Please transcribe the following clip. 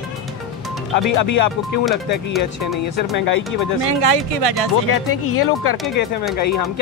अभी अभी आपको क्यों लगता है कि ये अच्छे नहीं है? सिर्फ महंगाई की वजह से? महंगाई की वजह से। वो कहते हैं कि ये लोग करके गए थे महंगाई, हम क्या।